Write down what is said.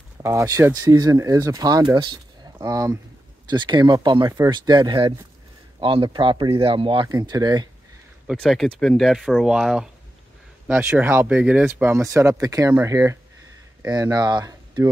Shed season is upon us. Just came up on my first deadhead on the property that I'm walking today. Looks like it's been dead for a while. Not sure how big it is, but I'm gonna set up the camera here and do